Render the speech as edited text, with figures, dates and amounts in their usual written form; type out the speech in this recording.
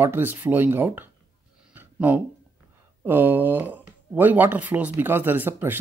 Water is flowing out. Now, why water flows? Because there is a pressure.